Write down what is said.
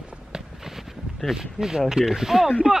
There are kids out here. Oh, fuck!